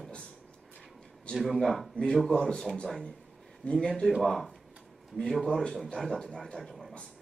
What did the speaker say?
です。自分が魅力ある存在に。人間というのは魅力ある人に誰だってなりたいと思います。